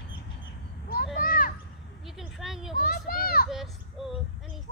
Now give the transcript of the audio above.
And you can train your horse to be the best or anything.